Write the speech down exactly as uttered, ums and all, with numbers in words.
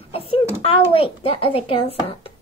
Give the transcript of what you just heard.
I think I'll wake the other girls up.